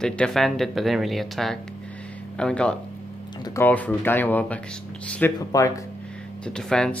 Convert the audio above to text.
They defended, but didn't really attack. And we got the goal through Danny Welbeck, slip by the defence.